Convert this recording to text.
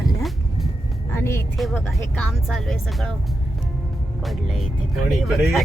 आणि इथे बघा, हे काम चालू आहे, सगळं पडलंय इथे. पण इकडे.